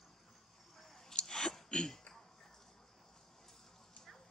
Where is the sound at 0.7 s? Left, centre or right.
Centre.